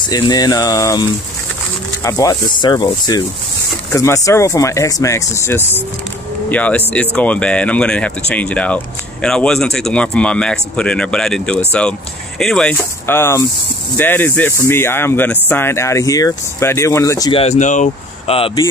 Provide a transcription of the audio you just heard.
And then I bought the servo too, because my servo for my XMAX is just, y'all, it's going bad, and I'm gonna have to change it out. And I was gonna take the one from my Max and put it in there, but I didn't do it. So anyway, that is it for me. I am gonna sign out of here, but I did want to let you guys know, be